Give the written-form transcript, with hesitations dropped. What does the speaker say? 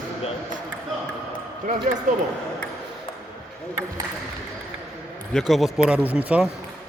Teraz ja z tobą. Wiekowo spora różnica.